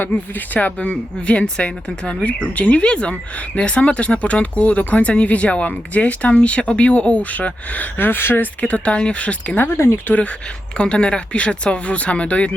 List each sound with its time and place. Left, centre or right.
0.0 s speech: left
7.9 s speech: left
8.6 s speech: left
9.6 s speech: left
10.8 s speech: centre